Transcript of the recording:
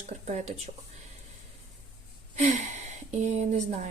Шкарпеточок. І не знаю.